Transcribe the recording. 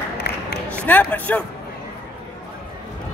Snap and shoot!